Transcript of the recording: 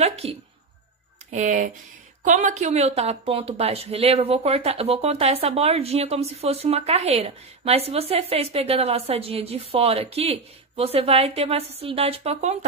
Aqui. Como aqui o meu tá ponto baixo relevo, eu vou contar essa bordinha como se fosse uma carreira. Mas se você fez pegando a laçadinha de fora aqui, você vai ter mais facilidade pra contar.